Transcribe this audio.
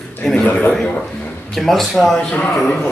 Είναι για ροή. Και μάλιστα είχε βγει και ο.